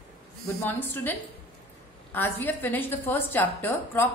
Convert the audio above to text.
Good morning, student. As we have finished the first chapter, Crop